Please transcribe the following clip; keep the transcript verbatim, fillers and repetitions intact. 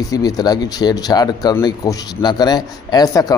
किसी भी तरह की छेड़छाड़ करने की कोशिश न करें। ऐसा।